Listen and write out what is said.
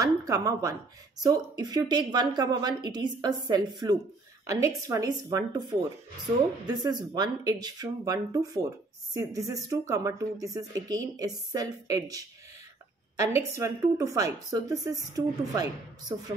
1, 1. So if you take 1, 1, it is a self loop. And next one is 1 to 4. So this is one edge from 1 to 4. See, this is 2, 2. This is again a self edge. And next one 2 to 5. So this is 2 to 5. So from